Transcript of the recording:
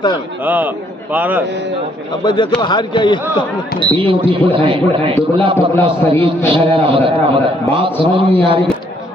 हाँ, पारस। अब देखो हार क्या ये ब्यूटीफुल है, दुबला पतला शरीर, शरारा बदन, बात समझ में नहीं आ रही।